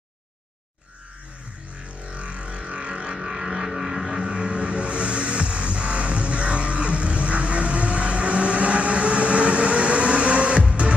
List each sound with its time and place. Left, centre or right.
2.0 s vehicle: right
3.2 s vehicle: centre; by 11.0 s right